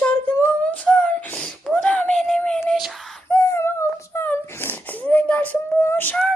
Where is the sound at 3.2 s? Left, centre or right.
Left.